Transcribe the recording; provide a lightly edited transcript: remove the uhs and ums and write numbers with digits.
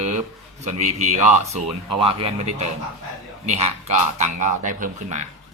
บส่วน VP ก็0เพราะว่าพี่แว่นไม่ได้เติม นี่ฮะ ก็ตังค์ก็ได้เพิ่มขึ้นมา